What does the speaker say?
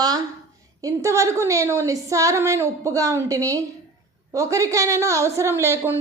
ఇంతవరకు నేను నిస్సారమైన ఉప్పుగా ఉంటిని, ఒకరికైనాను అవసరం లేకుండా.